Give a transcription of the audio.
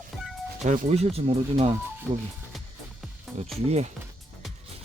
잘 보이실지 모르지만 여기 주위에.